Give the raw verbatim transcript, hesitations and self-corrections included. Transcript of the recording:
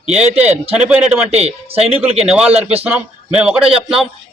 ఏదైతే చనిపోయినటువంటి సైనికులకి నివాళులు అర్పిస్తున్నాం. మేము ఒకటే చెప్తున్నాం.